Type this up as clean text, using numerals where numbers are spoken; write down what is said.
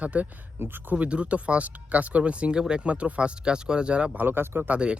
সাথে খুবই দ্রুত ফাস্ট কাজ করবেন। সিঙ্গাপুর একমাত্র ফাস্ট কাজ করে, যারা ভালো কাজ করে তাদের।